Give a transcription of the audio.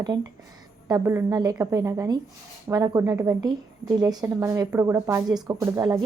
డబ్బులున్నా లేకపోయినా కానీ మనకు ఉన్నటువంటి రిలేషన్ మనం ఎప్పుడు కూడా పాడు చేసుకోకూడదు. అలాగే.